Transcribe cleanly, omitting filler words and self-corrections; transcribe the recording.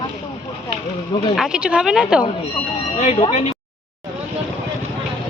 আর কিছু খাবে না তো?